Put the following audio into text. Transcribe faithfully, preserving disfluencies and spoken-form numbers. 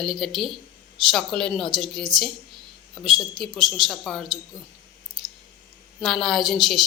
তালিকাটি সকলের নজর কেড়েছে এবং সত্যি প্রশংসা পাওয়ার যোগ্য। নানা আয়োজন শেষে।